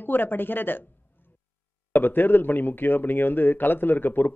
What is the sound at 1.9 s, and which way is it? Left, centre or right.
A woman's voice, left.